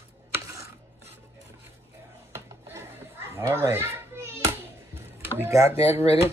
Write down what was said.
All right. We got that ready.